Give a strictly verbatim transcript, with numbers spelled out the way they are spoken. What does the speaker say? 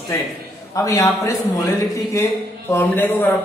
अब यहाँ पर इस मोलैलिटी के फॉर्मूले को अगर।